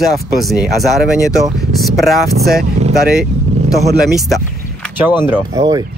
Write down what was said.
V Plzni a zároveň je to správce tady tohodle místa. Čau, Ondro. Ahoj.